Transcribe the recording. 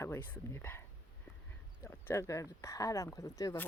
하고 있습니다. 저거 파란 곳은 저기도.